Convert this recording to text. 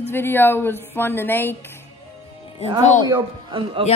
This video was fun to make.